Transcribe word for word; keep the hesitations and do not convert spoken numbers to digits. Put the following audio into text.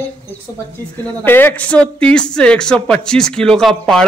एक सौ पच्चीस किलो। एक सौ तीस से एक सौ पच्चीस किलो का पाड़ा।